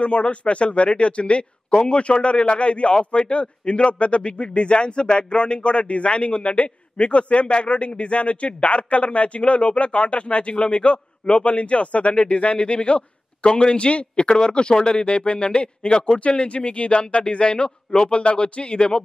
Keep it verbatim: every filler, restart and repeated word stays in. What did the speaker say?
Model special variety వచ్చింది. కొంగు shoulder ఇలాగా ఇది ఆఫ్ వైట్. ఇందులో పెద్ద big big designs, backgrounding కూడా డిజైనింగ్ ఉందండి. మీకు same backgrounding design వచ్చి dark colour matching లో లోపల కాంట్రాస్ట్ మ్యాచింగ్ లో మీకు లోపల నుంచి వస్తుందండి డిజైన్. ఇది మీకు కొంగు నుంచి ఇక్కడ వరకు షోల్డర్ ఇది అయిపోయిందండి. ఇంకా కుర్చీల నుంచి మీకు ఇదంతా డిజైన్ లోపల దాకా వచ్చి ఇదేమో.